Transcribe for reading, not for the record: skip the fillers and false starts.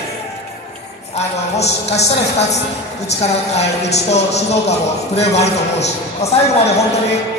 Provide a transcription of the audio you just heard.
もしかしたら2つ、うちと静岡もプレーオフあると思うし、最後まで本当に。